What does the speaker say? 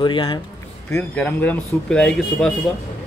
हैं। फिर गरम गरम सूप पिलाएगी सुबह सुबह।